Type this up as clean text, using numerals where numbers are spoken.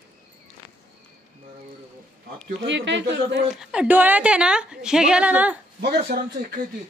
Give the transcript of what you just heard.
बरोबर आहे. त्यो काय करतोय त्याच्या डोळ्यात? डोळ्यात आहे ना, हे गेला ना. मगर सरांचं एक काय ते.